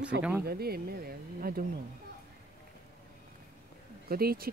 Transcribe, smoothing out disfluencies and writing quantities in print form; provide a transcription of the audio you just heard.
後邊嗰啲係咩嚟啊？ I don't know。嗰啲。